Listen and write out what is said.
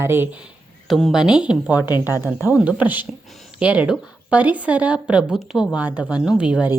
ತುಂಬಾ ಇಂಪಾರ್ಟೆಂಟ್ ಆದಂಥ ಒಂದು ಪ್ರಶ್ನೆ. 2, ಪರಿಸರ ಪ್ರಭುತ್ವವಾದವನ್ನು ವಿವರಿಸಿ.